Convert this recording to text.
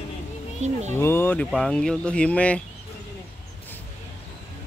Hime. Oh, dipanggil tuh Hime.